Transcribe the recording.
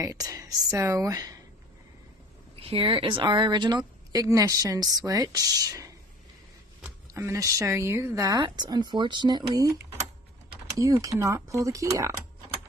Right, so here is our original ignition switch. I'm going to show you that unfortunately you cannot pull the key out.